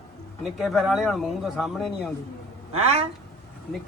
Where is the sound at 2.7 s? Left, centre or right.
Right.